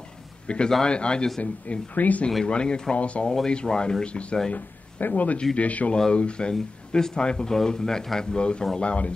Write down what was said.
Because I just am increasingly running across all of these writers who say that, well, the judicial oath and this type of oath and that type of oath are allowed in